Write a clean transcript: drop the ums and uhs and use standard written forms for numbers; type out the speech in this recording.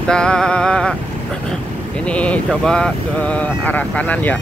Kita ini coba ke arah kanan ya.